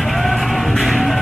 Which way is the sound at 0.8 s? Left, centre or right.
Centre.